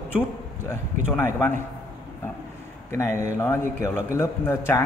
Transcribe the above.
Chút cái chỗ này các bác này. Đó. Cái này nó như kiểu là cái lớp tráng.